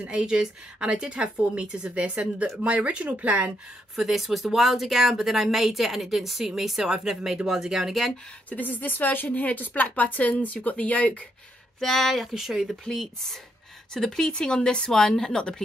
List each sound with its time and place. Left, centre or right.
0.0 s a woman's voice: centre
3.9 s speech: centre
8.5 s a woman's voice: left
11.8 s speech: centre
12.8 s speech: centre